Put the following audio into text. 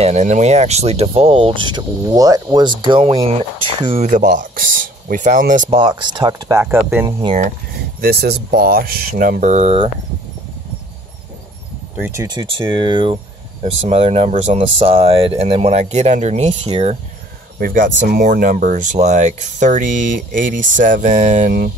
And then we actually divulged what was going to the box. We found this box tucked back up in here. This is Bosch number 3222. There's some other numbers on the side. And then when I get underneath here, we've got some more numbers like 30, 87.